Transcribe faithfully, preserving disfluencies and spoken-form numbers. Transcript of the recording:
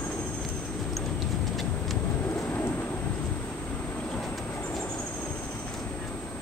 (no speech)